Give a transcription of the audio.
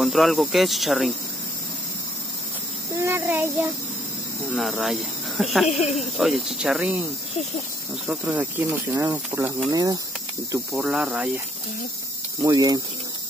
Encontró algo que es, Chicharrín. Una raya. Una raya. Oye, Chicharrín, nosotros aquí emocionados por las monedas y tú por la raya. Muy bien.